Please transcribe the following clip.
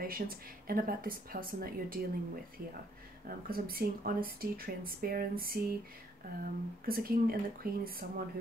And about this person that you're dealing with here, because I'm seeing honesty, transparency, because the king and the queen is someone who